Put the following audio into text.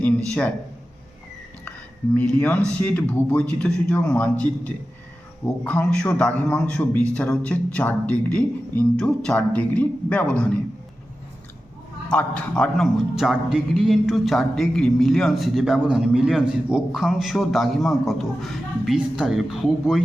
INSAT. Million seat ভূবৈচিত্র্য সূচক মানচিত্রে অক্ষাংশ দ্রাঘিমাংশ বিস্তার হচ্ছে 4 degree into 4 degree ব্যবধানে। 8 নম্বর, 4 degree into 4 degree million সিটের ব্যবধানে মিলিয়ন সিট অক্ষাংশ দ্রাঘিমা কত বিস্তারের?